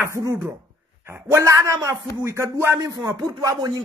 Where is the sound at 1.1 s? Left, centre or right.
Right.